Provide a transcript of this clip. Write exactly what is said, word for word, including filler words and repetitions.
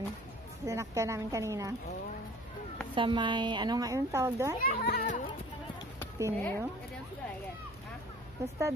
Sinakyan namin kanina. Sa may, ano nga yung tawag doon? Tinyo. Basta.